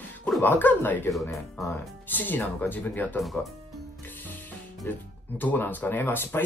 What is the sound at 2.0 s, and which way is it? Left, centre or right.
Speech, left.